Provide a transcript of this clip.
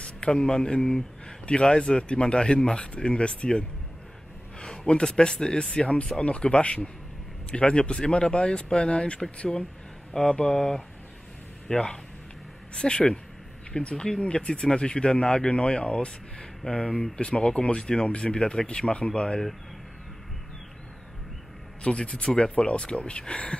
Kann man in die Reise, die man dahin macht, investieren. Und das Beste ist, sie haben es auch noch gewaschen. Ich weiß nicht, ob das immer dabei ist bei einer Inspektion, aber ja, sehr schön. Ich bin zufrieden. Jetzt sieht sie natürlich wieder nagelneu aus. Bis Marokko muss ich die noch ein bisschen wieder dreckig machen, weil so sieht sie zu wertvoll aus, glaube ich.